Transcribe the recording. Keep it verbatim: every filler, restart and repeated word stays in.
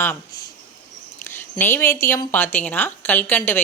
நெய்வேத்தியம் பார்த்தீங்கன்னா கல்கண்டு.